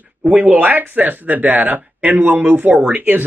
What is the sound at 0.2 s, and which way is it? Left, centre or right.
Speech, right.